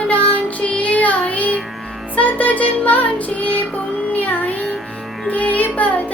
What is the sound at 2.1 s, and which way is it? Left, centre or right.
Music, left.